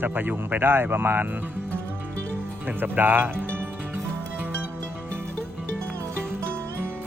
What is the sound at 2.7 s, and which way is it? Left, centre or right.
Speech, right.